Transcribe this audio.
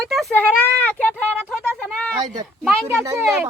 হইতাছে হেরা কে ঠেরা থইতাছে না। এই দেখ, বাইন গেছে।